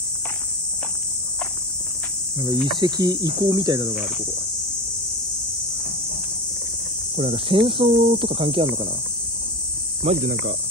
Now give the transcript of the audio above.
なんか遺跡、遺構みたいなのがある、ここ。これなんか戦争とか関係あるのかな。マジでなんか。